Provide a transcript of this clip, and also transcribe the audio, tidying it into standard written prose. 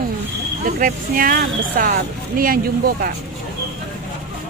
The crabsnya besar. Ini yang jumbo, Kak.